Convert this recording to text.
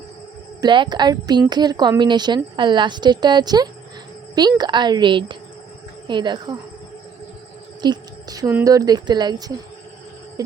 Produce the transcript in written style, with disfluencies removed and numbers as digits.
Black আর পিঙ্কের combination, আর লাস্টেরটা আছে pink আর red. এই দেখো কি সুন্দর দেখতে লাগছে।